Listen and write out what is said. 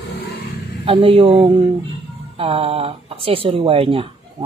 Ano yung accessory wire niya. Kung